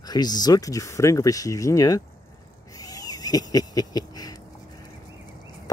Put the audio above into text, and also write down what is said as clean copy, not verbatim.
Risoto de frango pra Chivinha.